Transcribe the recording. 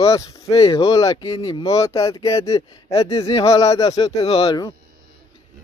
Fez rolo aqui em moto, que é desenrolada seu Tenório, viu?